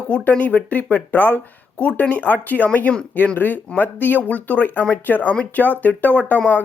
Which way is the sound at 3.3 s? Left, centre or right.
Left.